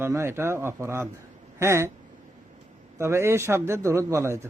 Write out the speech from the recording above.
এটা অপরাধ। হ্যাঁ, তবে এই শব্দে দরুদ বলা যেতে।